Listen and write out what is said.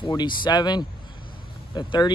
47. The 30.